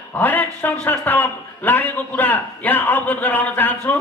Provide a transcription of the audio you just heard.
हरेक सङ्घ संस्थामा लागेको कुरा यहाँ अवगत गराउन चाहन्छु।